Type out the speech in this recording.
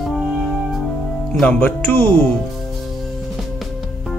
Number 2.